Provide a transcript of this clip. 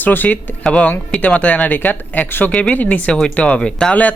রসিদ এবং পিতামাতার এনআইডি কার্ড 100 কেবির নিচে হইতে হবে। তাহলে।